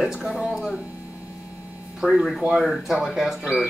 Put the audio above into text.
It's got all the pre-required Telecaster